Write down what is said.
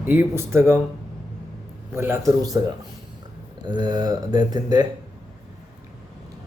ഈ പുസ്തകം വല്ലാത്തൊരു പുസ്തകമാണ്. അത് അദ്ദേഹത്തിന്റെ.